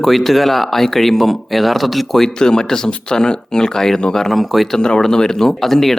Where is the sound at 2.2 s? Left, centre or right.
Centre.